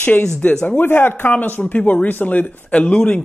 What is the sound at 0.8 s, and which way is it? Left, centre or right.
Speech, left.